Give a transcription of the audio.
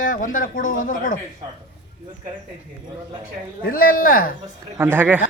ಒಂದರ ಕೊಡು, ಒಂದರ ಕೊಡು. ಇಲ್ಲ ಇಲ್ಲ. ಅಂದಹಾಗೆ.